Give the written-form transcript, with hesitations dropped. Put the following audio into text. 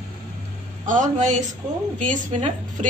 और मैं इसको 20 मिनट फ्रिज।